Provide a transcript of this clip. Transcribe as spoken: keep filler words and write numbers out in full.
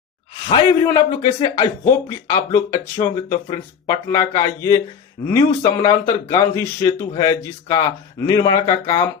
Hi everyone, आप लोग कैसे? I hope कि आप लोग अच्छे होंगे। तो फ्रेंड्स, पटना का ये न्यू समानांतर गांधी सेतु है जिसका निर्माण का काम।